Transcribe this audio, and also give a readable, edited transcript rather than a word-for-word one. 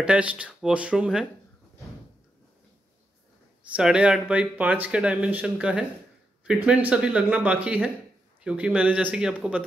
Attached washroom है, 8.5 by 5 के dimension का है। फिटमेंट अभी लगना बाकी है क्योंकि मैंने जैसे कि आपको बताया।